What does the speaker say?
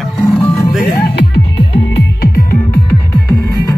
देखिए।